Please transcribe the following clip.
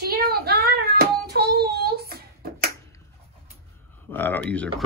She don't got her own tools. I don't use her.